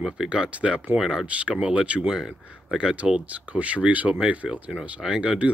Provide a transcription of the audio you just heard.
If it got to that point, I'm going to let you win. Like I told Coach Treviso Mayfield, you know, so I ain't going to do